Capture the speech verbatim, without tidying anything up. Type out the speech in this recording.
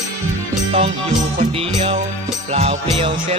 ต้องอยู่คนเดียว เปล่าเปลี่ยวเสีย